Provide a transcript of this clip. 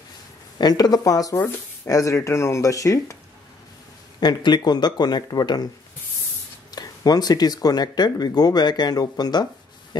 Enter the password as written on the sheet and click on the connect button. Once it is connected, we go back and open the